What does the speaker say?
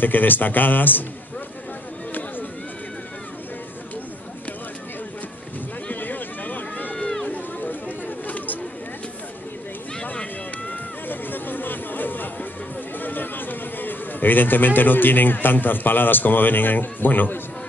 Que destacadas. Evidentemente no tienen tantas paladas como ven en, bueno,